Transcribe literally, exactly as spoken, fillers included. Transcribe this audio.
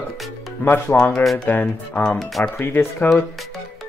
Much longer than um, our previous code.